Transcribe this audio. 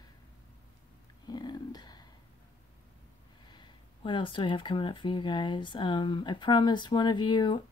And what else do I have coming up for you guys? I promised one of you